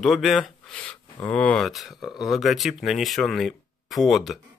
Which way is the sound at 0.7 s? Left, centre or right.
Left.